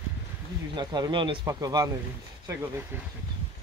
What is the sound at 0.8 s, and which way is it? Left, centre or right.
Speech, right.